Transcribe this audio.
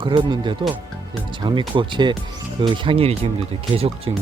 걸었는데도 장미꽃의 그 향연이 지금 계속 지금.